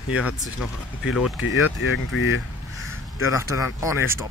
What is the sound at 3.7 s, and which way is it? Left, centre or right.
Speech, centre.